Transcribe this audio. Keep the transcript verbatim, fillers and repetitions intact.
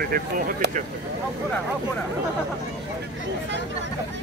鉄砲持ってきちゃった。青コーナー、青コーナー。